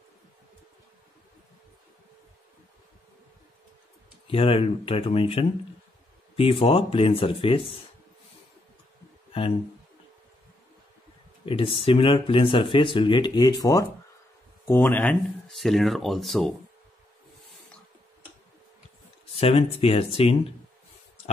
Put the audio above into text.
Here I will try to mention P for plane surface, and it is similar plane surface will get H for cone and cylinder also. Seventh, we have seen.